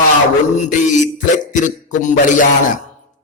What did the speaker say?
ஒன்றி திளைத்திருக்கும்படியான.